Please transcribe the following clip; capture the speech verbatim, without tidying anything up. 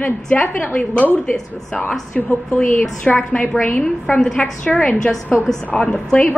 I'm gonna definitely load this with sauce to hopefully distract my brain from the texture and just focus on the flavor.